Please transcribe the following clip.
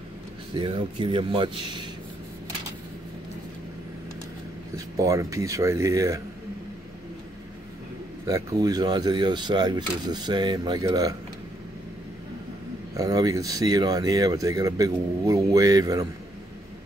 See, I don't give you much. This bottom piece right here. That glues onto the other side, which is the same. I don't know if you can see it on here, but they got a big little wave in them.